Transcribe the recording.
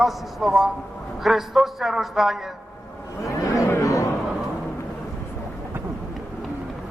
Слова. Христос ся рождає.